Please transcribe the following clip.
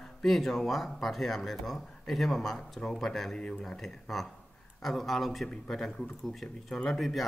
ပြီးရင်ကျွန်တော်ကဘာထည့်ရမလဲဆိုတော့အဲ့ထဲမှာမှကျွန်တော် button လေးတွေကိုလာထည့်နော်။အဲ့ဒါအားလုံးဖြစ်ပြီး button group တစ်ခုဖြစ်ပြီးကျွန်တော်လက်တွေ့ပြ။